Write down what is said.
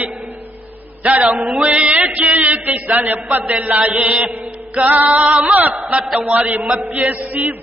ဒါတော့ ငွေကြေးရေးကိစ္စနဲ့ ပတ်သက်လာရင် ကာမသတ္တဝါတွေ မပျက်စီး